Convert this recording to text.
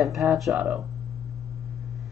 Patch auto.